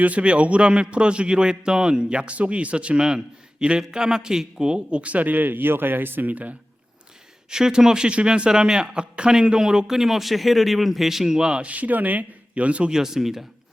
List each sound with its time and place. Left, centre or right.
0.0 s a man's voice: right
7.5 s a man's voice: centre
11.6 s a man's voice: right
12.9 s a man's voice: centre